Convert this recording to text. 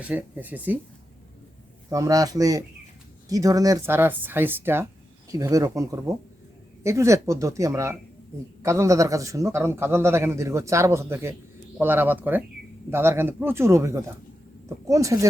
এসেছি। তো আমরা আসলে কি ধরনের চারার সাইজটা কিভাবে রোপণ করব, A to Z পদ্ধতি আমরা এই কাজল দাদার কাছে শুনবো। কারণ কাজল দাদা এখানে দীর্ঘ 4 বছর থেকে কলার আবাদ করে, দাদার এখানে প্রচুর অভিজ্ঞতা। তো কোন সাইজের